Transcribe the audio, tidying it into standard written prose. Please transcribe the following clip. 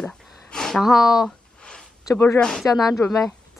的。然后这不是江南准备。